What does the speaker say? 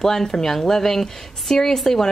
Blend from Young Living. Seriously, one